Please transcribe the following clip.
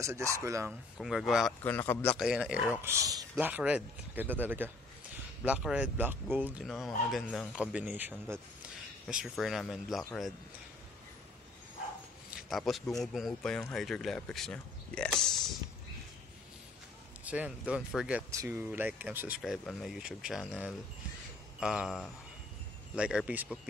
Suggest ko lang, kung naka-black kayo na Aerox, black red, ganda talaga. Black red, black gold, mga gandang combination. But mas prefer namin black red. Tapos bungo-bungo pa yung hydrographics nyo. Yes! So yun, don't forget to like and subscribe on my YouTube channel. Like our Facebook.